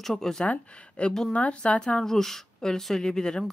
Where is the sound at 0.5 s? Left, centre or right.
Left.